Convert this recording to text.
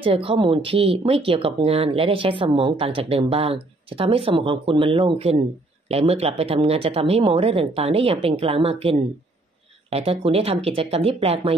เจอข้อมูลที่ไม่เกี่ยวกับงานและได้ใช้สมองต่างจากเดิมบ้าง จะทำให้สมองของคุณมันโล่งขึ้น และเมื่อกลับไปทำงานจะทำให้มองเรื่องต่างๆได้อย่างเป็นกลางมากขึ้น และถ้าคุณได้ทำกิจกรรมที่แปลกใหม่